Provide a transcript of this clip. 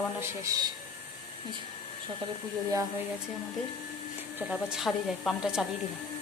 বান্না শেষ। সকালে পুজো দেওয়া হয়ে গেছে আমাদের। চলো আবার ছাদে যাই, পাম্পটা চালিয়ে দিলাম।